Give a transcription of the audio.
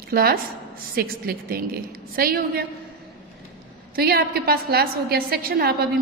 Class 6 लिख देंगे। सही हो गया। तो ये आपके पास क्लास हो गया। सेक्शन आप अभी।